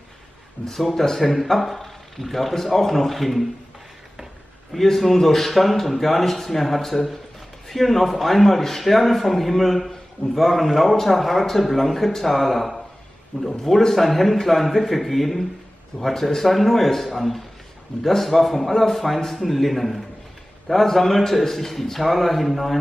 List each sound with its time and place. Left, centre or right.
0.6 s speech: left
1.2 s a man's voice: centre
4.8 s a man's voice: centre
13.3 s a man's voice: right
13.7 s a man's voice: centre
16.4 s a man's voice: centre